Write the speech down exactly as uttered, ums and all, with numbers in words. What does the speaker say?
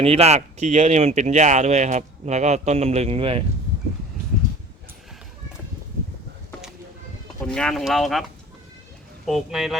อันนี้รากที่เยอะนี่มันเป็นหญ้าด้วยครับ แล้วก็ต้นตำลึงด้วย ผลงานของเราครับ ปลูกใน